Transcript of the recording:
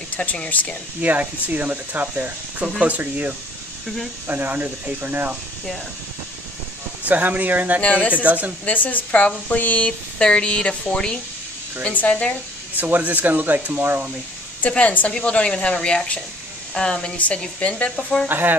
Touching your skin. Yeah, I can see them at the top there. Closer to you. And they're under the paper now. Yeah. So how many are in that cage? A dozen? This is probably 30 to 40 Great. Inside there. So what is this going to look like tomorrow on me? Depends. Some people don't even have a reaction. And you said you've been bit before? I have.